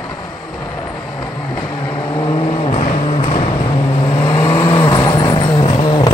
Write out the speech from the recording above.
(no speech)